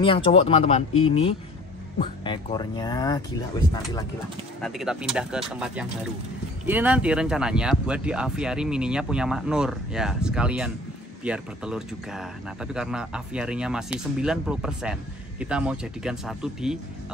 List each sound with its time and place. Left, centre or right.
0.0 s speech: centre
4.6 s speech: centre